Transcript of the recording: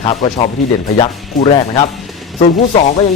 ครับก็ชอบไปที่เด่นพยัคฆ์คู่แรกนะครับ ส่วนคู่ 2 ก็ยัง